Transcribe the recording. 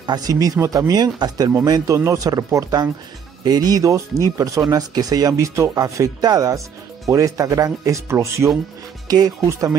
Asimismo también hasta el momento no se reportan heridos ni personas que se hayan visto afectadas por esta gran explosión que justamente.